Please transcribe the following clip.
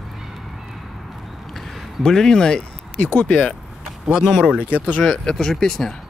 Балерина и копия в одном ролике. Это же песня.